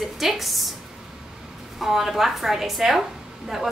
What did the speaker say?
At Dick's on a Black Friday sale. That was.